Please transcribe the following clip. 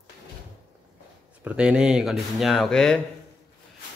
Seperti ini kondisinya, oke.